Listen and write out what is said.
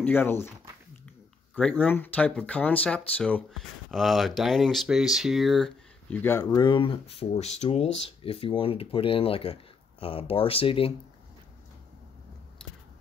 You got a great room type of concept. So dining space here. You've got room for stools if you wanted to put in like a bar seating.